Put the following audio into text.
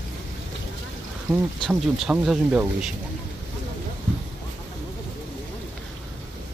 한참 지금 장사 준비하고 계시네.